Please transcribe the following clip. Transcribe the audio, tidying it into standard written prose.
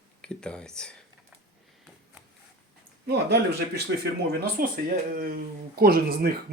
Китайці. Ну, а далі вже пішли фірмові насоси. Кожен з них.